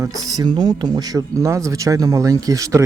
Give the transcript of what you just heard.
ціну, тому що надзвичайно маленький штрих.